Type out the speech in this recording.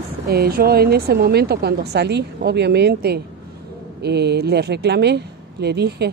Yo en ese momento cuando salí, obviamente, le reclamé, le dije.